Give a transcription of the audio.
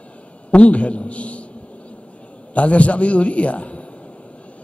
Úngelos. Dale sabiduría.